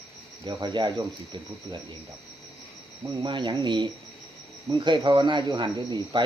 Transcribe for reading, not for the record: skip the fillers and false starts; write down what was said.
เดี๋ยวพญายมสิเป็นผู้เตือนเองดอก มึงมาหยังนี่ มึงเคยภาวนาอยู่หั่นอยู่นี่ ไป